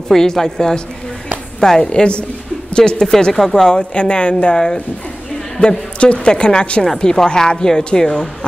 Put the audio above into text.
Freeze like this. But it's just the physical growth, and then just the connection that people have here too.